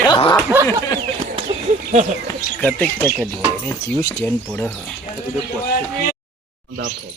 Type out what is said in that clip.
કતેક ટકા જોડે રે જીવ સ્ટેન્ડ પડે.